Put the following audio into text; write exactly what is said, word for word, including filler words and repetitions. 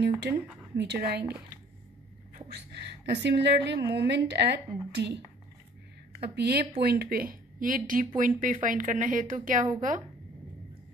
Newton metre आएंगे force. Similarly moment at D, अब ये पॉइंट पे, ये डी पॉइंट पे फाइंड करना है तो क्या होगा?